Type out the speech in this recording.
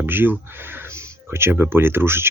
Бджіл, хоча б по літрушечки.